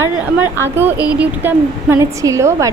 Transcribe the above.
আর আমার আগেও এই ডিউটিটা মানে ছিল।